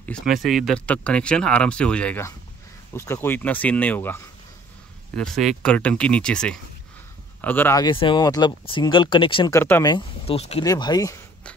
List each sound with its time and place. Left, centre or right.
0.0 s speech: centre